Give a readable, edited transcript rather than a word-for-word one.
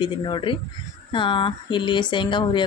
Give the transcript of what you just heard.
ನೋಡಿರಿ. ಇಲ್ಲಿ ಶೇಂಗಾ ಹುರಿಯ.